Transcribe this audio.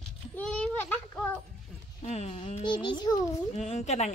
លីមកដាក់គោទីទីឈូ កណ្ដឹង។